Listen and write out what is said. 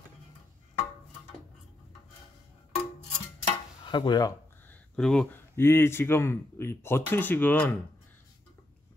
하고요. 그리고 이 지금 이 버튼식은